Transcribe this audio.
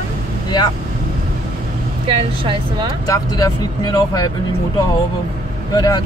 Ja. Geile Scheiße, wa? Dachte, der fliegt mir noch halb in die Motorhaube. Ja, der hat